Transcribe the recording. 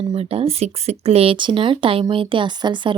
అనమాట. 6కి లేచిన టైం అయితే అస్సలు.